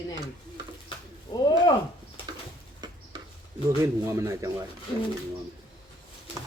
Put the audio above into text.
แน่นโอ้ บ่เห็นหัวมันน่ะจังว่าเห็นหัวมัน